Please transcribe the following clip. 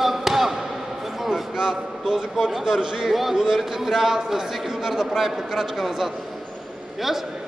Така, този, който държи ударите, трябва след всеки удар да прави по крачка назад. Yes?